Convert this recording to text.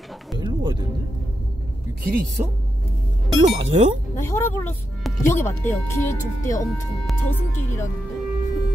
야, 일로 가야 되는데? 이 길이 있어? 일로 맞아요? 나 혈압 올랐어. 여기 맞대요. 길 좁대요, 엄청. 저승길이라는데.